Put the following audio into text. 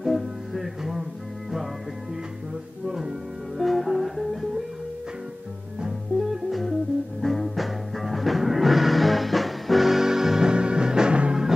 Sick ones probably keep us both alive.